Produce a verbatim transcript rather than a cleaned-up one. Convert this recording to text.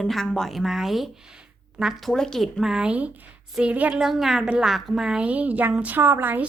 นทางบ่อยไหม นักธุรกิจไหม ซีเรียสเรื่องงานเป็นหลักไหม ยังชอบไลฟ์